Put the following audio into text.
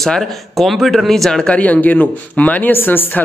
અનુસાર કોમ્પ્યુટરની જાણકારી અંગેનું માન્ય સંસ્થા.